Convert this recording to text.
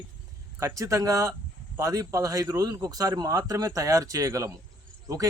ఖచ్చితంగా 10-15 రోజులకు ఒకసారి మాత్రమే తయారు చేయగలము. ఓకే.